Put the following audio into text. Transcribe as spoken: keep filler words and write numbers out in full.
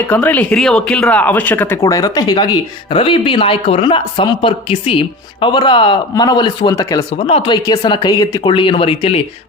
ಯಾಕಂದ್ರೆ ಇಲ್ಲಿ ಹಿರಿಯ ವಕೀಲರ ಅವಶ್ಯಕತೆ ಕೂಡ ಇರುತ್ತೆ. ಹೀಗಾಗಿ ರವಿ ಬಿ ನಾಯ್ಕ್ ಅವರನ್ನ ಸಂಪರ್ಕಿಸಿ ಅವರ ಮನವೊಲಿಸುವಂತ ಕೆಲಸವನ್ನು ಅಥವಾ ಈ ಕೇಸನ್ನು ಕೈಗೆತ್ತಿಕೊಳ್ಳಿ ಎನ್ನುವ ರೀತಿಯಲ್ಲಿ.